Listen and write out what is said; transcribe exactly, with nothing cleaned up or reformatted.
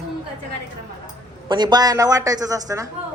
कुंकाच्या कार्यक्रमाला. पण हे बायाला वाटायचंच असतं ना. हो.